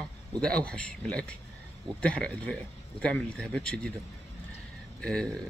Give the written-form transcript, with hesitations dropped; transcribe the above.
وده أوحش من الأكل، وبتحرق الرئة وتعمل التهابات شديدة.